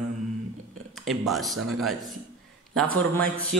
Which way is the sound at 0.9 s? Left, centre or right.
Centre.